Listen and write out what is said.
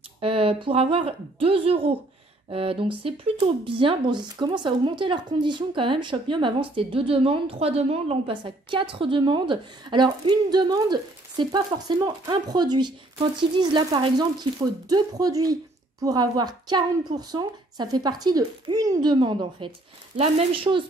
Pour avoir 2 euros. Donc c'est plutôt bien. Bon, ils commencent à augmenter leurs conditions quand même. Shopmium, avant c'était 2 demandes, 3 demandes. Là on passe à 4 demandes. Alors une demande, c'est pas forcément un produit. Quand ils disent là par exemple qu'il faut 2 produits pour avoir 40%, ça fait partie de une demande en fait. La même chose.